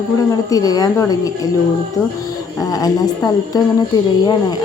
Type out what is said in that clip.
കൂടെ ഇങ്ങനെ തിരയാൻ തുടങ്ങി. എല്ലായിടത്തും എല്ലാ സ്ഥലത്തും ഇങ്ങനെ തിരയാണ്.